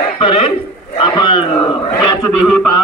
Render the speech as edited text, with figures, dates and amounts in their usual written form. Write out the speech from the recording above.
पर्यंत आपण याच देही पहा.